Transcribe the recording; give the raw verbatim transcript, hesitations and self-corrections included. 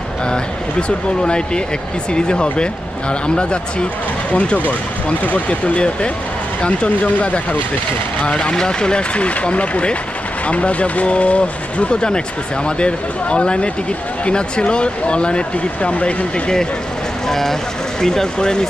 Episode বলবো না, এটি একটি সিরিজে হবে। আর আমরা যাচ্ছি পঞ্চগড়, পঞ্চগড় তেঁতুলিয়াতে কাঞ্চনজঙ্ঘা দেখার উদ্দেশ্যে। আর আমরা চলে আসছি কমলাপুরে। আমরা যাব দ্রুতযান এক্সপ্রেসে। আমাদের অনলাইনে টিকিট কেনা ছিল, অনলাইনের টিকিটটা আমরা এখান থেকে প্রিন্ট আউট করে নিচ্ছি।